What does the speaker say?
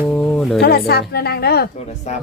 โดย โทรศัพท์เลยนางเด้อ โทรศัพท์